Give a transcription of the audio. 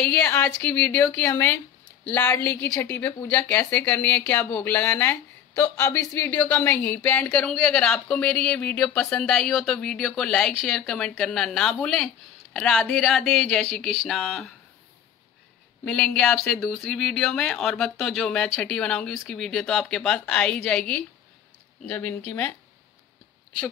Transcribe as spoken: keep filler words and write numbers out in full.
ये आज की वीडियो की हमें लाडली की छठी पे पूजा कैसे करनी है, क्या भोग लगाना है। तो अब इस वीडियो का मैं यहीं पे एंड करूंगी। अगर आपको मेरी ये वीडियो पसंद आई हो तो वीडियो को like share comment करना ना भूलें। राधे राधे, जय श्री कृष्णा। मिलेंगे आपसे दूसरी वीडियो में। और भक्तों जो मैं छठी बनाऊंगी उसकी वीडियो तो आपके पास आ ही जाएगी जब इनकी मैं।